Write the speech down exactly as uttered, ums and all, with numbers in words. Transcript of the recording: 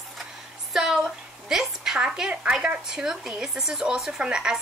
So this packet, I got two of these. This is also from the